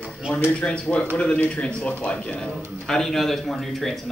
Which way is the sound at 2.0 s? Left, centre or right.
Centre.